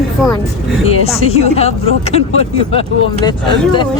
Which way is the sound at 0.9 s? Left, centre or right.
Left.